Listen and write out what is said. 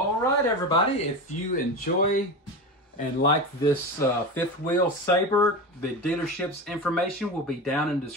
All right, everybody, if you enjoy and like this fifth wheel Sabre, the dealership's information will be down in the